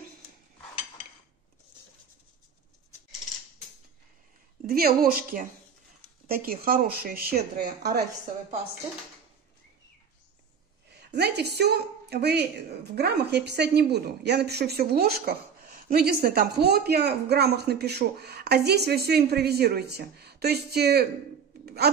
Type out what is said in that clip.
Две ложки такие хорошие, щедрые арахисовой пасты. Знаете, все вы в граммах я писать не буду. Я напишу все в ложках. Ну, единственное, там хлопья в граммах напишу. А здесь вы все импровизируете. То есть